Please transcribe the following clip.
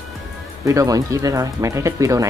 Video mình chỉ đây thôi. Bạn thấy thích video này.